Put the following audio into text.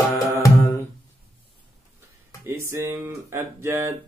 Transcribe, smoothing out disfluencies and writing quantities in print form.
Isim abjad.